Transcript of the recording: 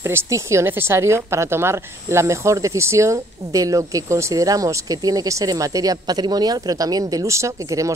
Prestigio necesario para tomar la mejor decisión de lo que consideramos que tiene que ser en materia patrimonial, pero también del uso que queremos.